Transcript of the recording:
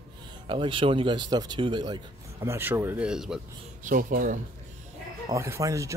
I like showing you guys stuff too that, like, I'm not sure what it is, but so far all I can find is junk.